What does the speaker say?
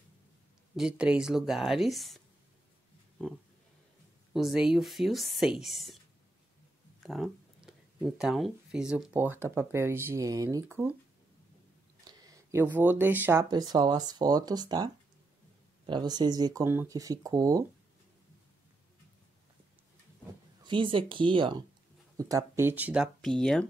De 3 lugares. Ó. Usei o fio 6, tá? Então, fiz o porta-papel higiênico. Eu vou deixar, pessoal, as fotos, tá? Pra vocês verem como que ficou. Fiz aqui, ó, o tapete da pia.